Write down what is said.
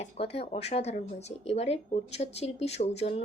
এক কথায় অসাধারণ হয়েছে। এবারের প্রচ্ছদ শিল্পী সৌজন্য।